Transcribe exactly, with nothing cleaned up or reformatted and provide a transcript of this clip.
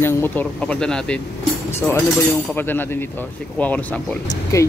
Yung motor, papalitan natin. So ano ba yung papalitan natin dito? Kukuha ko ng sample. Okay.